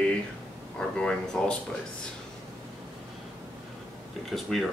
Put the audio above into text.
We are going with allspice because we are